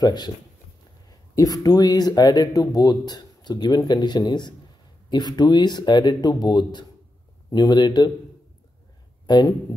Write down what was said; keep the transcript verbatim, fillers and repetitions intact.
Fraction. If two is added to both, so given condition is, if two is added to both numerator and